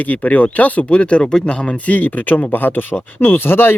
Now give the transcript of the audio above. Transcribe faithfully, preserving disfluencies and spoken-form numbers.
Період часу будете робити на гаманці, і причому багато що. Ну, згадай.